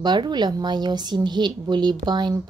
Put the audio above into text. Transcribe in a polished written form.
Barulah myosin head boleh bind.